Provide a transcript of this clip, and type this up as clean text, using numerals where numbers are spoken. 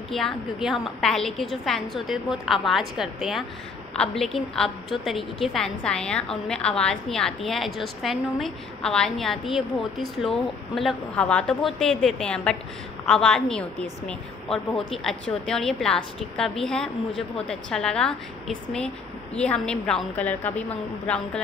किया, क्योंकि हम पहले के जो फैंस होते हैं बहुत आवाज़ करते हैं अब, लेकिन अब जो तरीके के फैंस आए हैं उनमें आवाज़ नहीं आती है। एग्जॉस्ट फैनों में आवाज़ नहीं आती, ये बहुत ही स्लो, मतलब हवा तो बहुत तेज़ देते हैं बट आवाज़ नहीं होती इसमें, और बहुत ही अच्छे होते हैं। और ये प्लास्टिक का भी है, मुझे बहुत अच्छा लगा इसमें। ये हमने ब्राउन कलर का भी ब्राउन कलर।